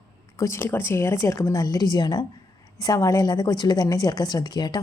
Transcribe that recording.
കൊച്ചുള്ളി കുറച്ചേറെ ചേർക്കുമ്പോൾ നല്ല രുചിയാണ്. സവാള അല്ലാതെ കൊച്ചുള്ളി തന്നെ ചേർക്കാൻ ശ്രദ്ധിക്കുക കേട്ടോ.